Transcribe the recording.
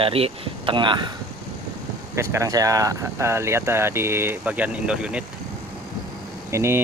Dari tengah. Oke, sekarang saya lihat di bagian indoor unit. Ini.